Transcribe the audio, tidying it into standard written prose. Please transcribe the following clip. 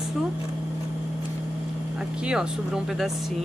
Aqui, ó, sobrou um pedacinho.